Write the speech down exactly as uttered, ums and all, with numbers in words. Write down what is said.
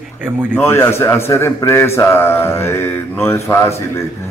Es muy difícil. No, y hacer, hacer empresa eh, no es fácil. Eh.